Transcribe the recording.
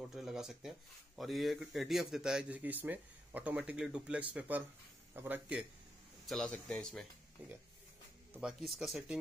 Tray लगा सकते हैं। और ये एक ADF देता है, जैसे कि इसमें automatically duplex paper आप रख के चला सकते हैं इसमें, ठीक है। तो बाकी इसका सेटिंग।